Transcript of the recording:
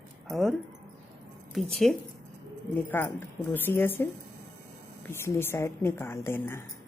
और पीछे निकाल, क्रोशिया से पिछली साइड निकाल देना है।